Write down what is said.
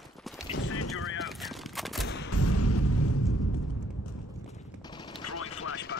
Incendiary out. Throwing flashbang.